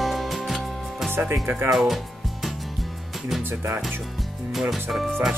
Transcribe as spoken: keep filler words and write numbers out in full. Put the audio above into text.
Passate il cacao in un setaccio, in modo che sarà più facile.